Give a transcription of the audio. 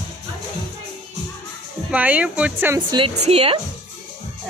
Why you put some slits here?